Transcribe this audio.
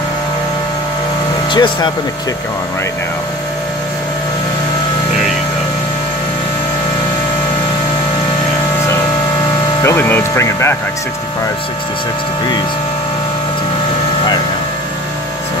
It just happened to kick on right now. So there you go. Yeah, so building loads bring it back like 65, 66 degrees. That's even higher now. So.